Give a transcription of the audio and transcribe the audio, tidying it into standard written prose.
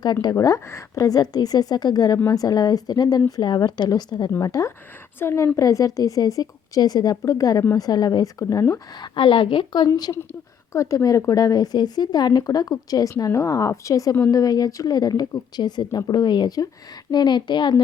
కంటే కూడా ప్రెషర్ తీసేసాక గరం మసాలా వేస్తేనే దాని ఫ్లేవర్ తెలుస్తుంది అనమాట. సో నేను ప్రెషర్ తీసేసి కుక్ చేసేటప్పుడు గరం మసాలా వేసుకున్నాను. అలాగే కొంచెం కొత్తిమీర కూడా వేసేసి దాన్ని కూడా కుక్ చేసినాను. ఆఫ్ చేసే ముందు వేయచ్చు, లేదంటే కుక్ చేసేటప్పుడు వేయచ్చు. నేనైతే అందులో.